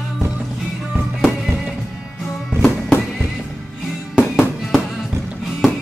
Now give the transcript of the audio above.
を広げ飛んで行きたい。